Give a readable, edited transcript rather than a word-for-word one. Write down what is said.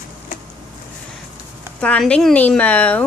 Finding Nemo.